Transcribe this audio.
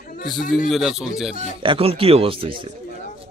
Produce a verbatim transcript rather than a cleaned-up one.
কিছুদিন ধরে চলছে আর কি। এখন কি অবস্থা হয়েছে?